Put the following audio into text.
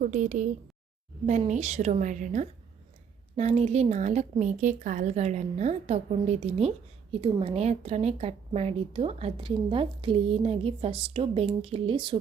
ಕುಡೀರಿ. ಬನ್ನಿ ಶುರು ಮಾಡೋಣ. ನಾನಿಲ್ಲಿ 4 ಮೇಕೆ ಕಾಲುಗಳನ್ನು ತಗೊಂಡಿದ್ದೀನಿ. ಇದು ಮನೆ ಹತ್ರನೇ ಕಟ್ ಮಾಡಿದ್ದು. ಅದರಿಂದ ಕ್ಲೀನಾಗಿ ಫಸ್ಟು ಬೆಂಕಿಲಿ.